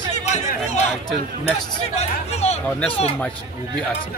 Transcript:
And I think our next home match will be at